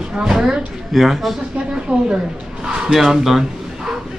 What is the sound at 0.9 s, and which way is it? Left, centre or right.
Speech, centre.